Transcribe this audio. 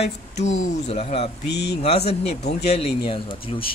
52 ဆိုတာဟာလား B52 ဗုံးကြဲလေယာဉ်ဆိုတာဒီလိုရှိ။